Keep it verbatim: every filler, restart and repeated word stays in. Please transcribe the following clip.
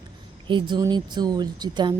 ही जुनी चूल जिथे आम्ही.